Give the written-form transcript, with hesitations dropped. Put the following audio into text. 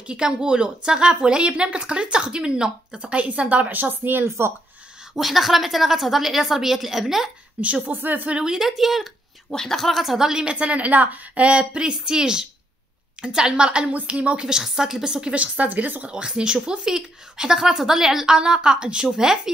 كي كنقولوا التغافل هي بنادم كتقدري تاخدي منه، كتلقاي إنسان ضرب 10 سنين الفوق. وحده أخرى مثلا غتهضر لي على تربيه الأبناء، نشوفوا في الوليدات ديالك. وحده أخرى غتهضر لي مثلا على بريستيج نتاع المرأة المسلمة وكيفاش خصها تلبس وكيفاش خصها تجلس، وخصني نشوفو فيك. وحده أخرى تهضر لي على الأناقة، نشوفها فيك.